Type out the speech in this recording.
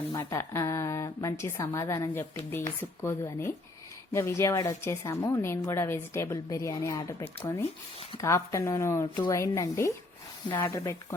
అనమాట. మంచి సమాధానం చెప్పిద్ది, ఇసుక్కోదు అని. ఇంకా విజయవాడ వచ్చేసాము. నేను కూడా వెజిటేబుల్ బిర్యానీ ఆర్డర్ పెట్టుకొని ఇంకా ఆఫ్టర్నూన్ 2 అయిందండి. ఇంకా ఆర్డర్ పెట్టుకొని.